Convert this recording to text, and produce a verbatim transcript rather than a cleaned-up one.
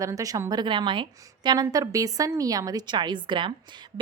साधारणतः शंभर ग्रॅम आहे. त्यानंतर बेसन मी यामध्ये चाळीस ग्रॅम.